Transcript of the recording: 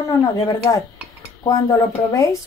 No, no, de verdad. Cuando lo probéis,